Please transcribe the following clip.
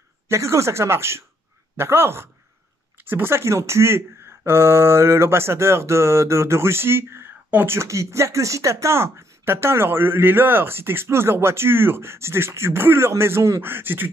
Il n'y a que comme ça que ça marche. D'accord? C'est pour ça qu'ils ont tué l'ambassadeur de Russie en Turquie. Il n'y a que si t'atteins les leurs, si t'exploses leur voiture, si tu brûles leur maison, si tu